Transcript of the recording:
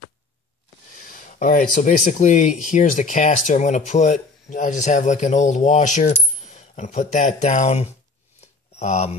All right, so basically here's the caster I'm going to put. I just have like an old washer. I'm going to put that down.